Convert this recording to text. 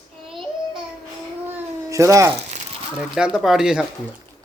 Sudha, bread అంతా పాడు చేసేస్తుంది.